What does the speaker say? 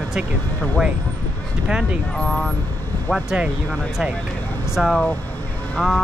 Ticket per way, depending on what day you're gonna take. So.